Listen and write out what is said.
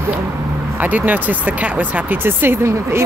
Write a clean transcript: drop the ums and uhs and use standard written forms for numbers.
I did notice the cat was happy to see them.